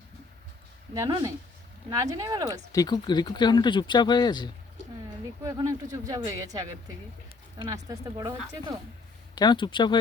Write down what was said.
জানো না? না জেনেই ভালোবাসে। রিকু কি এখন একটু চুপচাপ হয়ে গেছে? হ্যাঁ, রিকু এখন একটু চুপচাপ হয়ে গেছে আগের থেকে, কারণ আস্তে আস্তে বড় হচ্ছে তো। কেন চুপচাপ হয়ে?